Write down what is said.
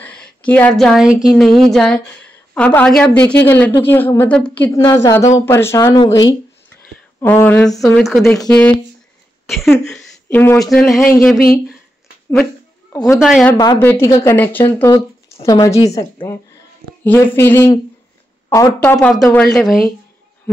कि यार जाएं कि नहीं जाएं। अब आगे आप देखिएगा लड्डू की मतलब कितना ज़्यादा वो परेशान हो गई। और सुमित को देखिए इमोशनल है ये भी, बट होता है यार बाप बेटी का कनेक्शन तो समझ ही सकते हैं। ये feeling out top of the world है भाई।